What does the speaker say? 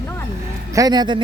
นอนแหม ใครเนี่ยแต่